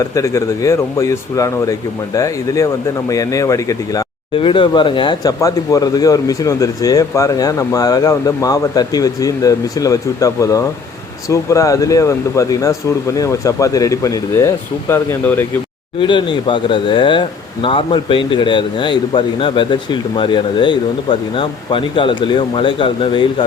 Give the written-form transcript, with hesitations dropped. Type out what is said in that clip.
வறுத்தெடுக்கிறதுக்கு ரொம்ப யூஸ்ஃபுல்லான ஒரு எக்யூப்மெண்ட்டு. இதுலேயே வந்து நம்ம எண்ணெயை வடிகட்டிக்கலாம். இந்த வீடியோ பாருங்கள், சப்பாத்தி போடுறதுக்கு ஒரு மிஷின் வந்துருச்சு. பாருங்கள், நம்ம அழகாக வந்து மாவை தட்டி வச்சு இந்த மிஷினில் வச்சு விட்டா போதும். சூப்பராக அதுலேயே வந்து பார்த்திங்கன்னா சூடு பண்ணி நம்ம சப்பாத்தி ரெடி பண்ணிடுது. சூப்பராக இருக்கும் இந்த ஒரு எக்யூப்மெண்ட். வீடியோ நீங்கள் பார்க்குறது நார்மல் பெயிண்ட் கிடையாதுங்க. இது பார்த்தீங்கன்னா வெதர் ஷீல்டு மாதிரியானது. இது வந்து பார்த்தீங்கன்னா பனிக்காலத்துலேயும் மழைக்காலத்துலையும் வெயில் காலத்துலையும்.